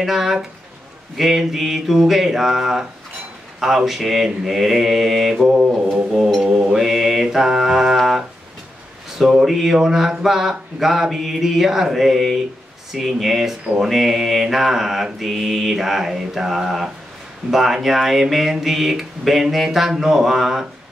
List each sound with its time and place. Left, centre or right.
0.0 s mantra: centre
1.1 s speech: centre
5.5 s mantra: centre
9.2 s mantra: centre
10.2 s speech: centre